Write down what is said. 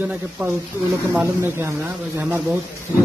जना के वो लोग के मालूम नहीं कि हमरा, बाकी हमार बहुत।